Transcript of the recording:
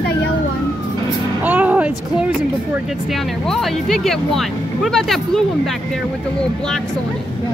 That yellow one. Oh, it's closing before it gets down there. Well, you did get one. What about that blue one back there with the little blocks on it?